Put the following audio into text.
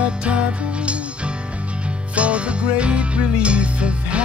Tunnel for the great relief of.